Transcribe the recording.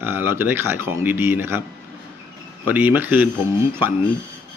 เราจะได้ขายของดีๆนะครับ พอดีเมื่อคืนผมฝัน